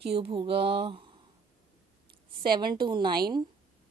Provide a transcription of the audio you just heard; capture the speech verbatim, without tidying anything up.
Cube होगा seven to nine.